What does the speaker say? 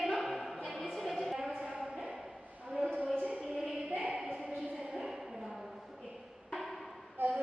Check list വെച്ച് സ്റ്റാഫുണ്ട്. അവരോട് ചോദിച്ച് ഇങ്ങനെ ഇവിടുത്തെ ഡിസ്ട്രിബ്യൂഷൻ സെന്റർ വിടാവുള്ളൂ. ഓക്കെ.